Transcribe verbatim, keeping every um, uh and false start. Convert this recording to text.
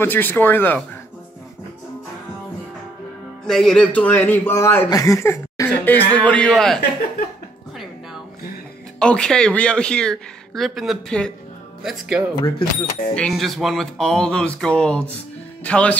What's your score though? Negative twenty-five. Aisley, what are you at? I don't even know. Okay, we out here ripping the pit. Let's go. Ripping the pit. Aiden just won with all those golds. Tell us.